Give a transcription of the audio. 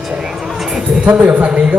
ถ้าเบื่อฝั่งนี้ก็